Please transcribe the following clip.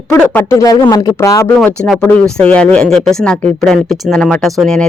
ఇప్పుడు పర్టికులర్గా మనకి ప్రాబ్లం వచ్చినప్పుడు యూస్ చేయాలి అని చెప్పేసి నాకు ఇప్పుడు అనిపించింది అనమాట. సో నేనైతే